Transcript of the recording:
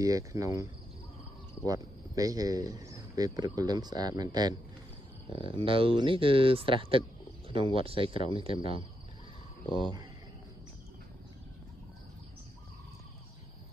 ក្នុងវត្តនេះគឺពេលព្រឹកព្រលឹមស្អាតមែនតើនៅនេះគឺស្រះទឹកក្នុងវត្តសីក្រងនេះតែម្ដងព្រោះ។